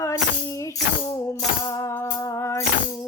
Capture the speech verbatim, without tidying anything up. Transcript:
શું માણ્યું.